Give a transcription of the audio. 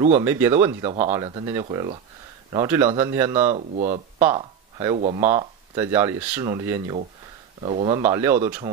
如果没别的问题的话啊，两三天就回来了。然后这两三天呢，我爸还有我妈在家里侍弄这些牛，我们把料都称。